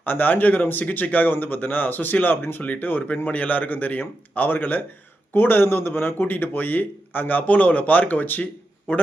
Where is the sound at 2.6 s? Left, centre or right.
Left.